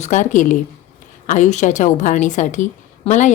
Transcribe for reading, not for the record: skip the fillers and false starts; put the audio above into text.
संस्कार केले. आयुष्याच्या उभारणीसाठी मला.